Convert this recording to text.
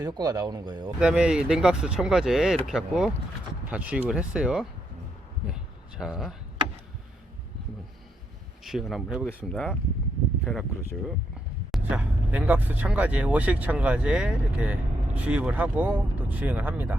효과가 나오는 거예요. 그 다음에 냉각수 첨가제 이렇게 갖고 다 주입을 했어요. 네, 자, 한번 주행을 한번 해보겠습니다. 베라크루즈. 자, 냉각수 첨가제, 워식 첨가제 이렇게 주입을 하고 또 주행을 합니다.